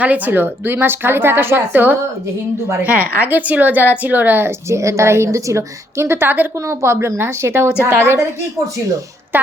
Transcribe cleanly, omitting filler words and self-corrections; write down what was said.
খালি ছিল, 2 মাস খালি থাকা সত্ত্বেও যে হিন্দু বাড়ি। হ্যাঁ, আগে ছিল যারা ছিল ওরা তারা হিন্দু ছিল, কিন্তু তাদের কোনো প্রবলেম না, সেটা হচ্ছে তাদের কি করছিল।